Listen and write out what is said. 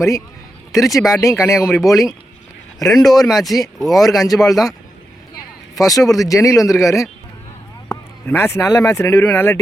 Trichy batting, Kanyakumari bowling. 2 over match, ஓவருக்கு 5 பால் தான். First over ஜெனில் வந்திருக்காரு. மேட்ச் நல்ல மேட்ச், ரெண்டு பேருமே நல்ல.